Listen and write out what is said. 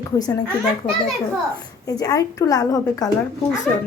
হয়েছে নাকি দেখো দেখো, এই যে আরেকটু লাল হবে কালার, ফুলছে।